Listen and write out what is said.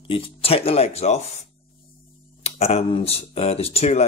You take the legs off, and there's two